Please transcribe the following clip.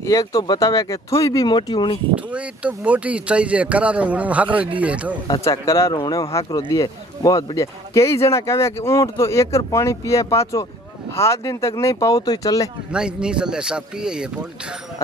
एक तो बतावे के थुई भी मोटी होनी। थुई तो मोटी चाहिए, करारो होने हाकरो दिए तो। अच्छा, करारो होने हाकरो दिए, बहुत बढ़िया। कई जना कहवे कि ऊंट तो एकर पानी पिए पाछो 7 दिन तक नहीं पाओ तो ही चले। नहीं, नहीं चले साहब, पिए ये पानी।